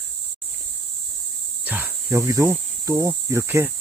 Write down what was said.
자, 여기도 또 이렇게.